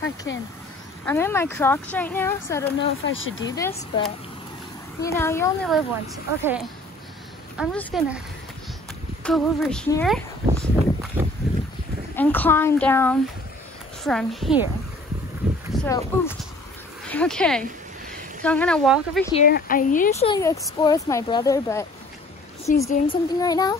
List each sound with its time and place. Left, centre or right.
1.0 s speech: centre
2.8 s speech: left
3.4 s speech: centre
9.2 s speech: centre
15.8 s speech: centre
19.3 s speech: left
22.7 s a woman's voice: left
23.0 s speech: centre